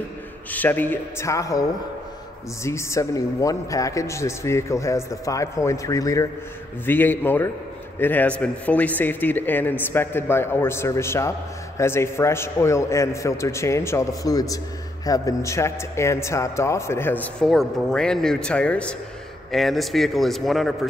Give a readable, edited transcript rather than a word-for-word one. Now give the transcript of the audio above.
Chevy Tahoe Z71 package. This vehicle has the 5.3 liter V8 motor. It has been fully safetied and inspected by our service shop. Has a fresh oil and filter change. All the fluids have been checked and topped off. It has four brand new tires, and this vehicle is 100%